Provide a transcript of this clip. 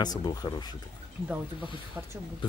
Мясо было хорошее такое. Да, у тебя хоть харчо был.